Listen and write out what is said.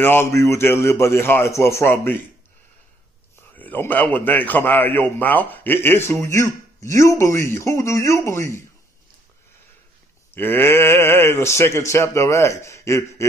Honor me with their lips, but their heart is far from me. It don't matter what name come out of your mouth. It's who you believe. Who do you believe? Yeah, in the second chapter of Acts. If